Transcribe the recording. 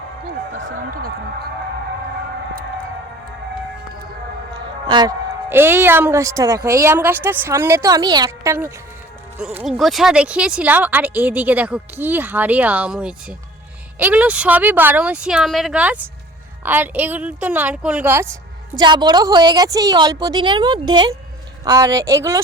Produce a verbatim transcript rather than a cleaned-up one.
পাশের আমটা দেখো। আর এই আম গাছটা দেখো, এই আম গাছটার সামনে তো আমি একটা গোছা দেখিয়েছিলাম, আর এদিকে দেখো কি হারে আম হয়েছে। এগুলো সবই বারোমাসি আমের গাছ, আর এগুলো তো নারকোল গাছ, যা বড় হয়ে গেছে এই অল্প দিনের মধ্যে। আর এগুলো।